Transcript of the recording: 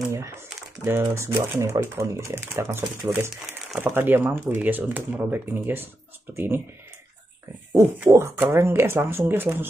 Ya. Ada sebuah apa nih, Royco nih guys ya. Kita akan sobek coba guys. Apakah dia mampu ya guys untuk merobek ini guys, seperti ini. Wah keren guys, langsung guys, langsung.